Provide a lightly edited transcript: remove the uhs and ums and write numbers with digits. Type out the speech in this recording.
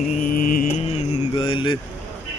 मंगल।